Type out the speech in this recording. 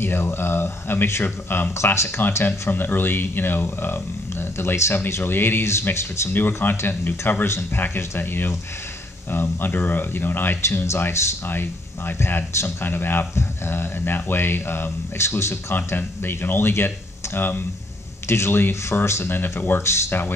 A mixture of classic content from the early, the late 70s, early 80s, mixed with some newer content and new covers, and packaged that, under an iTunes, iPad, some kind of app, and that way exclusive content that you can only get digitally first, and then if it works that way,